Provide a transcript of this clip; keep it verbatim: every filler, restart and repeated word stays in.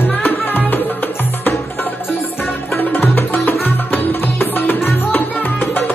My eyes, just like a monkey, I've been dancing my whole life.